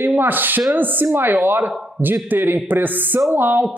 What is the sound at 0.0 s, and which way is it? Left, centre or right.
A man's voice, right.